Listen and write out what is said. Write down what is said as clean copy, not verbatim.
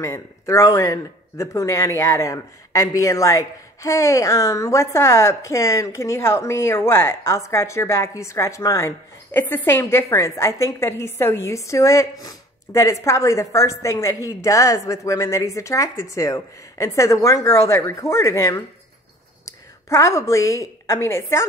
Throwing the punani at him and being like, hey, what's up? Can you help me or what? I'll scratch your back, you scratch mine. It's the same difference. I think that he's so used to it that it's probably the first thing that he does with women that he's attracted to. And so the one girl that recorded him probably, I mean, it sounded